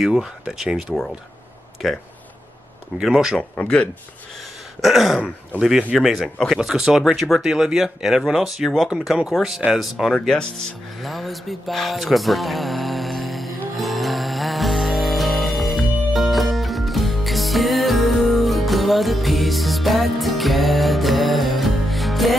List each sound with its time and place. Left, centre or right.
0.0 s speech: centre
3.0 s speech: centre
3.5 s speech: left
4.8 s throat clearing: centre
5.6 s speech: centre
5.9 s throat clearing: centre
6.5 s speech: centre
8.8 s throat clearing: centre
9.7 s speech: centre
11.0 s music: centre